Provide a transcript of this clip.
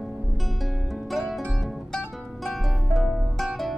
(no speech)